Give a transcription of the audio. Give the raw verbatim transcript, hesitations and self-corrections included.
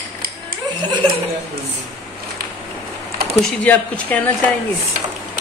खुशी जी आप कुछ कहना चाहेंगे?